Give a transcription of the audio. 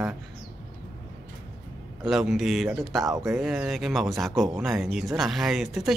Lồng thì đã được tạo cái màu giả cổ này, nhìn rất là hay, thích.